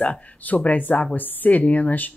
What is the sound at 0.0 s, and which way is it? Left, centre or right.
A woman's voice, left.